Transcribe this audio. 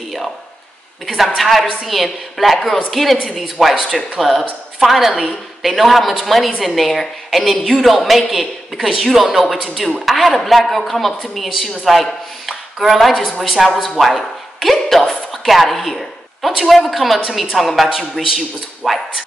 Because I'm tired of seeing black girls get into these white strip clubs. Finally, they know how much money's in there, and then you don't make it because you don't know what to do. I had a black girl come up to me and she was like, girl, I just wish I was white. Get the fuck out of here. Don't you ever come up to me talking about you wish you was white.